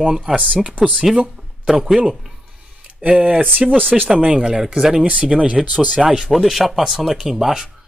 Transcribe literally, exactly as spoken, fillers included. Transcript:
assim que possível, tranquilo? É, se vocês também, galera, quiserem me seguir nas redes sociais, vou deixar passando aqui embaixo.